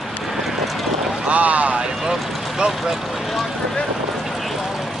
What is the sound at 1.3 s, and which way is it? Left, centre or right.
Boat, right.